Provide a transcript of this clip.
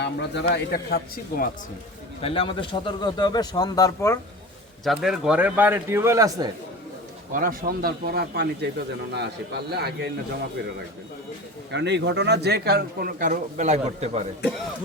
আমরা যারা এটা খাচ্ছি, ঘুমাচ্ছি, তাহলে আমাদের সতর্ক হতে হবে। সন্ধ্যার পর যাদের ঘরের বাইরে টিউবওয়েল আছে, ওরা সন্ধ্যার পর আর পানি চাইতে যেন না আসে, পারলে আগে এনে জমা করে রাখবেন, কারণ এই ঘটনা যে কোনো কারো বেলায় ঘটতে পারে।